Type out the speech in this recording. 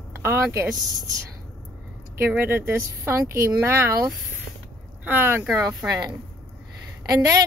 August. Get rid of this funky mouth. Ah, girlfriend. And then